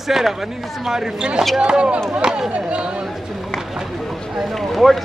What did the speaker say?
Setup. I needed somebody to finish it off.